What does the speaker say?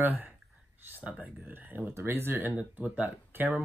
It's just not that good. And with the Razer and with that camera